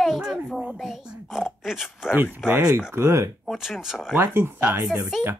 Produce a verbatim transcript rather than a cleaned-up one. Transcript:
Made it for me. It's very It's very nice, Peppa. Good. What's inside? What's inside It's a the